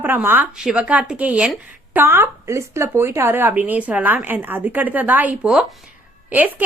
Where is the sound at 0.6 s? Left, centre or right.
Centre; by 3.5 s right.